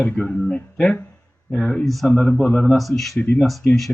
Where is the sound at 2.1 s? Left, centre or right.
Centre.